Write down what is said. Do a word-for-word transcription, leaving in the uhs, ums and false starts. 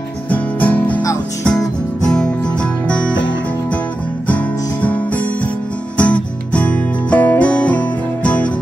Ouch.